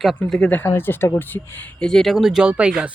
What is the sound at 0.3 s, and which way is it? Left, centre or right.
Speech, centre.